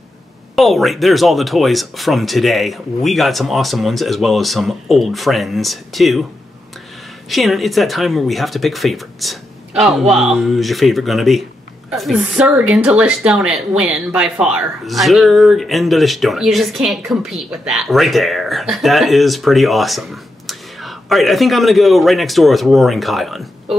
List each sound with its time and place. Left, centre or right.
0.6 s speech: centre
7.2 s speech: centre